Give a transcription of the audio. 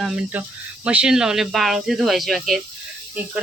10 मिनटं मशीन लावले, बाळ होते धुवायची बाकी आहेत. इकडं.